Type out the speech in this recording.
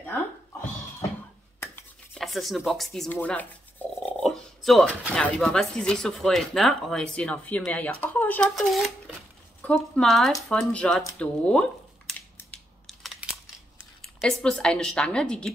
Ne? Oh, das ist eine Box diesen Monat. Oh. So, ja, über was die sich so freut, ne? Oh, ich sehe noch viel mehr hier. Oh, Giotto. Guckt mal, von Giotto. Ist bloß eine Stange, die gibt